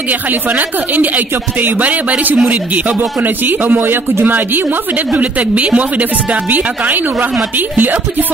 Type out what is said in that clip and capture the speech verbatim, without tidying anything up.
Xalifa nag indi ay coppite yu baree bari ci murit gi, bokk na ci moo yokk jumaa ji, moo fi def bibliothèque bi, moo fi def résidence bi ak Aynu Rahmati. Li ëpp ci.